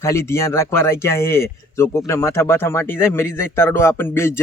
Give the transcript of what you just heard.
ખાલી ધ્યાન રાખવા રાખ્યા હે. જો કોકને માથા બાથા માટી જાય, મરી જાય, તારડો આપણને બે.